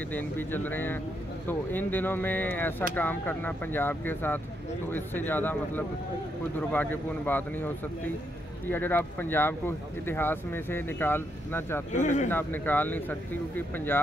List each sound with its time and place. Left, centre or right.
0.1 s speech: centre
11.9 s speech: left
12.3 s speech: centre